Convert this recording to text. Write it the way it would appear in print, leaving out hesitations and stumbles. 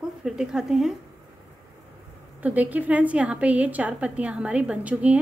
फिर दिखाते हैं। तो देखिए फ्रेंड्स, यहाँ पे ये 4 पत्तियाँ हमारी बन चुकी हैं।